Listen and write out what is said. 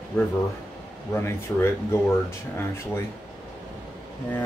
River running through it, gorge actually. And